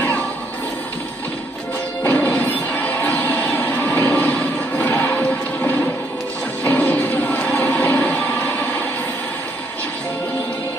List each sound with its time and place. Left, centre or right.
2.0 s music: left